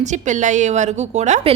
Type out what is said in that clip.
నుంచి పెళ్ళి అయ్యే వరకు కూడా.